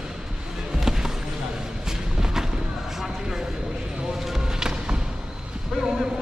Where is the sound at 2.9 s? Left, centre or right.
Centre.